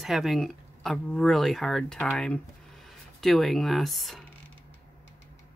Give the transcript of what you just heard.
Having a really hard time doing this.